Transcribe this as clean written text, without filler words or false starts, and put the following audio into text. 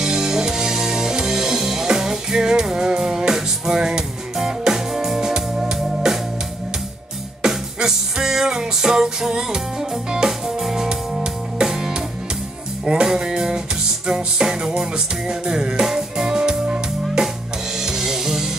How can I explain this feeling so true? Well, honey, I just don't seem to understand it. I wanna